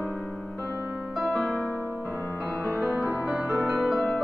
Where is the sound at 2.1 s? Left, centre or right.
Left.